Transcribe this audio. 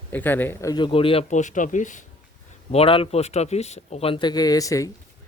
এখানে ওই যে Garia post office, Boral post office, ওখান থেকে এসেই।